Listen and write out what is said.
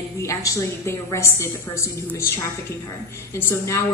They arrested the person who was trafficking her. And so now